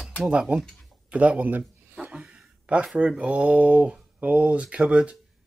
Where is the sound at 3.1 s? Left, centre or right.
Centre.